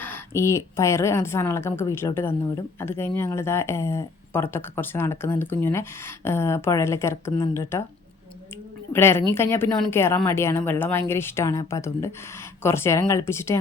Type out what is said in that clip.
ഈ പയറ് അങ്ങനത്തെ സാധനങ്ങളൊക്കെ നമുക്ക് വീട്ടിലോട്ട് തന്നു വിടും. അത് കഴിഞ്ഞ് ഞങ്ങളിതാ പുറത്തൊക്കെ കുറച്ച് നടക്കുന്നുണ്ട്. കുഞ്ഞിനെ പുഴയിലൊക്കെ ഇറക്കുന്നുണ്ട് കേട്ടോ. ഇവിടെ ഇറങ്ങിക്കഴിഞ്ഞാൽ പിന്നെ അവന് കയറാൻ മടിയാണ്, വെള്ളം ഭയങ്കര ഇഷ്ടമാണ്. അപ്പോൾ അതുകൊണ്ട് കുറച്ച് നേരം കളിപ്പിച്ചിട്ട്.